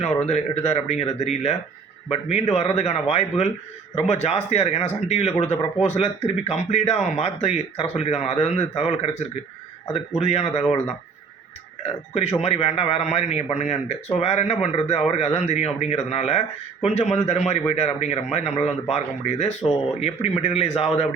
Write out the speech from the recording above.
அவர் வந்து எடுத்தார் அப்படிங்கிறது தெரியல. பட் மீண்டு வர்றதுக்கான வாய்ப்புகள் ரொம்ப ஜாஸ்தியாக இருக்குது. ஏன்னா சன் டிவியில் கொடுத்த ப்ரப்போசலை திருப்பி கம்ப்ளீட்டாக அவங்க மாற்றி தர சொல்லியிருக்காங்க. அது வந்து தகவல் கிடச்சிருக்கு. அதுக்கு உறுதியான தகவல் தான். குக்கரி ஷோ மாதிரி வேண்டாம், வேறு மாதிரி நீங்கள் பண்ணுங்கன்ட்டு. ஸோ வேறு என்ன பண்ணுறது, அவருக்கு அதான் தெரியும் அப்படிங்கிறதுனால கொஞ்சம் வந்து தடுமாறி போயிட்டார் அப்படிங்கிற மாதிரி நம்மளால் வந்து பார்க்க முடியுது. ஸோ எப்படி மெட்டீரியலைஸ் ஆகுது.